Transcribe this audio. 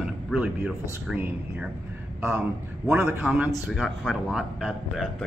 And a really beautiful screen here. One of the comments we got quite a lot at the